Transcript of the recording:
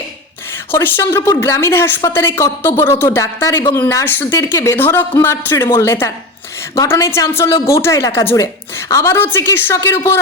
হরিশ্চন্দ্রপুর গ্রামীণ হাসপাতালে কর্তব্যরত ডাক্তার এবং নার্সদেরকে বেধড়ক মার তৃণমূল নেতার। ঘটনায় চাঞ্চল্য গোটা এলাকা জুড়ে। আবারও চিকিৎসকের উপর।